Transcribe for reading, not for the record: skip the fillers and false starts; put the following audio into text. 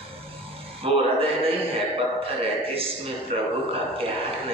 वो हृदय नहीं है, पत्थर है जिसमें प्रभु का प्यार नहीं।